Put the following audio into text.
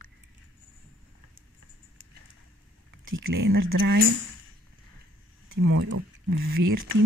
Die kleiner draaien. Die mooi op 14.